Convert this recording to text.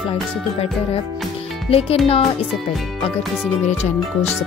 Flight से तो better है। लेकिन इससे पहले अगर किसी ने मेरे चैनल को